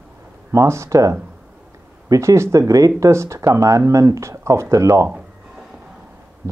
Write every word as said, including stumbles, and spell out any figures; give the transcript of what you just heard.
Master, which is the greatest commandment of the law?